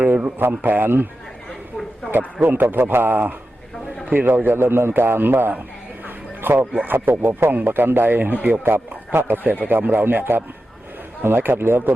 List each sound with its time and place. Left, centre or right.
0.0 s a sound: right
0.3 s speech: right
2.0 s speech: right
6.6 s speech: right
6.9 s speech: right
7.5 s speech: right
8.6 s speech: right